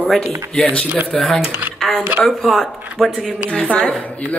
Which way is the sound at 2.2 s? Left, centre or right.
Centre.